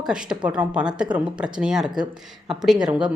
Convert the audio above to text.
கஷ்டப்படுறோம், பணத்துக்கு ரொம்ப பிரச்சனையாக இருக்குது அப்படிங்கிறவங்க.